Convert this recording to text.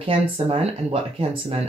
Cancer man and what a Cancer man.